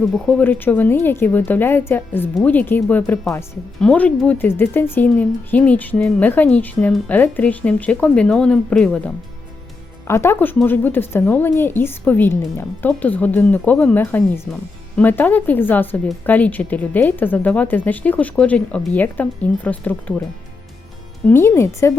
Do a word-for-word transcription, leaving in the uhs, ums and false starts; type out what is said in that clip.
Вибухові речовини, які виготовляються з будь-яких боєприпасів, можуть бути з дистанційним, хімічним, механічним, електричним чи комбінованим приводом. А також можуть бути встановлені із сповільненням, тобто з годинниковим механізмом. Мета таких засобів – калічити людей та завдавати значних ушкоджень об'єктам інфраструктури. Міни – це